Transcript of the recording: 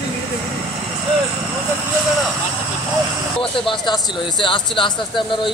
অবস্থায় বাসটা আসছিল, এসে আসছিল আস্তে আস্তে আপনার ওই।